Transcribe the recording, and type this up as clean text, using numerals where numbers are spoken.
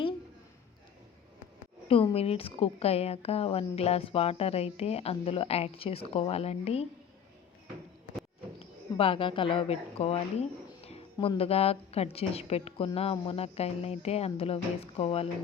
2 minutes cook అయ్యాక 1 glass water అయితే అందులో యాడ్ చేసుకోవాలండి. బాగా కలవబెట్టుకోవాలి. ముందుగా కట్ చేసి పెట్టుకున్న మునక్కాయలను అయితే అందులో వేసుకోవాలండి.